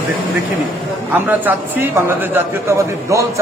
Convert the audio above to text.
দেখিনি। আমরা চাচ্ছি বাংলাদেশ জাতীয়তাবাদী দল।